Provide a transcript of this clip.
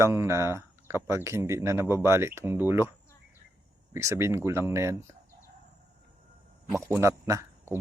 Lang na kapag hindi na nababali itong dulo, ibig sabihin gulang na yan. Makunat na.